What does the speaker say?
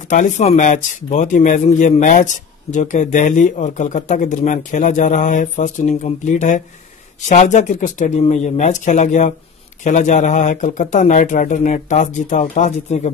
41वां match, बहुत ही amazing ये match जो कि दिल्ली और कलकत्ता के दरमियान खेला जा रहा है। First inning complete है। Sharjah cricket stadium में ये मैच खेला जा रहा है। कलकत्ता नाइट राइडर ने टॉस जीता और टॉस जीतने के।